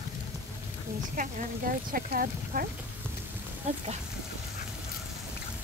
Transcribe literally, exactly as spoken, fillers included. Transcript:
Mishka, you wanna go check out the park? Let's go.